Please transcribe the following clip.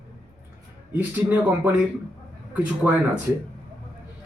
East India কোম্পানির কিছু coin আছে।